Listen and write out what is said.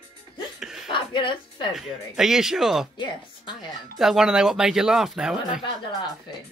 Fabulous February. Are you sure? Yes, I am. They'll want to know what made you laugh now, won't they? What about the laughing?